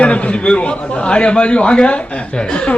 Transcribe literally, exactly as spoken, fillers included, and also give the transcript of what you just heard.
ஆடி அம்மாஜி வாங்க. சரி.